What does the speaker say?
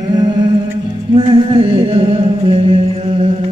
मैं तेरा परिंदा।